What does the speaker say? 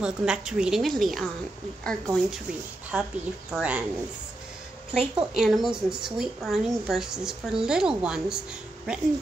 Welcome back to Reading with Leon. We are going to read Puppy Friends, Playful Animals and Sweet Rhyming Verses for Little Ones, written